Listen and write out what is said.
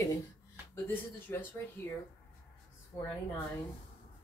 But this is the dress right here. It's $4.99.